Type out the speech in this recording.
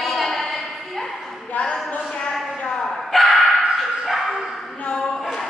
You gotta look at your dog. No.